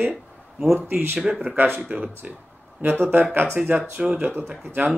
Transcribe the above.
মূর্তি হিসেবে প্রকাশিত হচ্ছে। যত তার কাছে যাচ্ছ, যত তাকে জান।